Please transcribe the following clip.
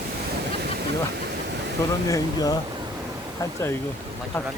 이거 졸업여행 겸 한자 이거.